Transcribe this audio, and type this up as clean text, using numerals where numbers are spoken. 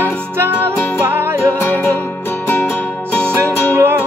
Start a fire. Sing.